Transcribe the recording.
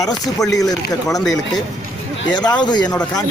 அரசு பள்ளியில் இருக்க குழந்தைகளுக்கு ஏதாவது என்னோட.